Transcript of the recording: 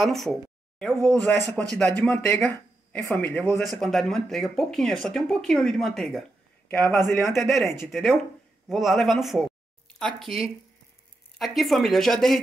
No fogo. Eu vou usar essa quantidade de manteiga, hein, família? Eu vou usar essa quantidade de manteiga, pouquinho, só tem um pouquinho ali de manteiga, que é a vasilha antiaderente, entendeu? Vou lá levar no fogo. Aqui, família, eu já derreti.